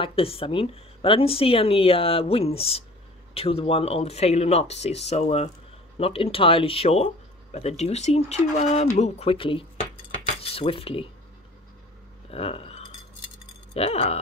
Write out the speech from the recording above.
Like this, I mean. But I didn't see any wings to the one on the Phalaenopsis, so not entirely sure. But they do seem to move quickly, swiftly. Yeah.